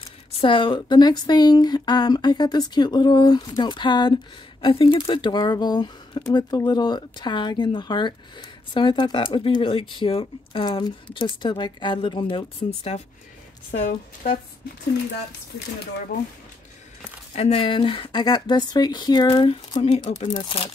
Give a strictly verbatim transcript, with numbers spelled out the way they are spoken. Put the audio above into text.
So the next thing, um, I got this cute little notepad. I think it's adorable with the little tag in the heart. So I thought that would be really cute, um, just to like add little notes and stuff. So that's, to me, that's freaking adorable. And then I got this right here. Let me open this up.